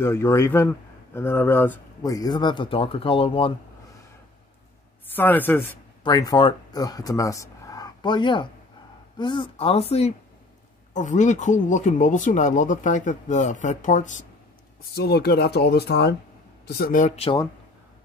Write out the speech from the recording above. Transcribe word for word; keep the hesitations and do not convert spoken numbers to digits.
The Uraven, and then I realized, wait, isn't that the darker colored one? Sinuses, brain fart, ugh, it's a mess. But yeah, this is honestly a really cool looking mobile suit, and I love the fact that the effect parts still look good after all this time. Just sitting there chilling.